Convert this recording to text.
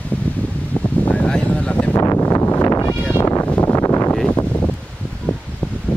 La edad ya no se la sé. Ok.